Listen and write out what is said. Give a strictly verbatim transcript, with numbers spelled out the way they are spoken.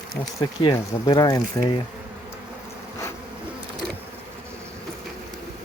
Ось таке, забираємо теє.